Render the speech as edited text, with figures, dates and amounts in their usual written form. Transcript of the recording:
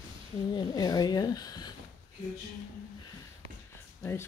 Eating area. Kitchen. Nice.